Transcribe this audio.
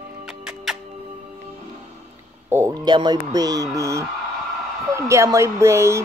Oh, that my baby. Oh, that my baby.